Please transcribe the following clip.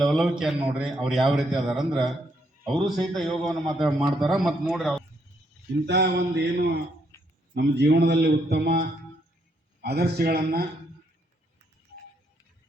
ಲವಲವಿಕೆಯನ್ನು ನೋಡ್ರಿ, ಅವ್ರು ಯಾವ ರೀತಿ ಅದಾರ ಅಂದ್ರೆ ಅವರು ಸಹಿತ ಯೋಗವನ್ನು ಮಾಡ್ತಾರ. ಮತ್ತು ನೋಡ್ರಿ, ಇಂಥ ಒಂದು ಏನು ನಮ್ಮ ಜೀವನದಲ್ಲಿ ಉತ್ತಮ ಆದರ್ಶಗಳನ್ನು.